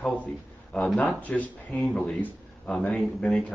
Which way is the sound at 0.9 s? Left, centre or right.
Centre.